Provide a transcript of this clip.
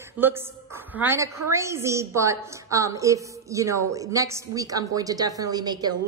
Looks kind of crazy, but if, you know, next week I'm going to definitely make it a